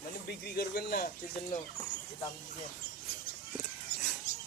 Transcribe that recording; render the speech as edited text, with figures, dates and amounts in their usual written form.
মানে বিক্রি করবেন না সেজন্য এই দাম দিচ্ছেন।